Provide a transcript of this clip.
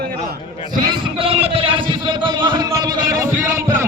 శ్రీ సుంకులమ్మ తల్లి ఆశీస్సులతో మోహన్ బాబు గారు, శ్రీరాంపురం.